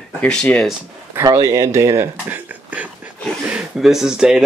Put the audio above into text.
Here she is, Carly and Dana. This is Dana.